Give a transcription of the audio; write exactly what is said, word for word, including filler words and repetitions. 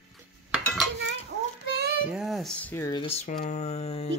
Can I open? Yes, here, this one.